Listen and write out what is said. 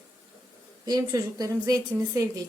Benim çocuklarım zeytini sevdiği